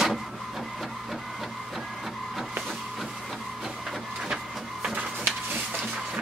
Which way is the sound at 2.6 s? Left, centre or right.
Centre.